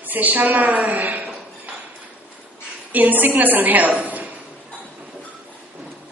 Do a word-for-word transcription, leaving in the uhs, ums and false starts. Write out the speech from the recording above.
Se llama In Sickness and Health.